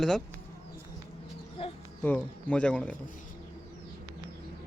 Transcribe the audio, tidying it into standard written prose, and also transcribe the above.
সব। ও মোজাগুলো দেখো।